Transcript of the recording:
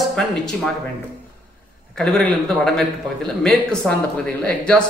Fan நிச்சயமாக வேண்டும். கழிவறைகள் என்பது வடமேற்கு பகுதியில், மேற்கு சார்ந்த பகுதிகளில் எக்ஸாஸ்ட்.